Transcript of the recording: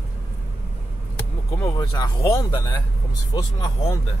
Como eu vou dizer, a Honda, né? Como se fosse uma Honda.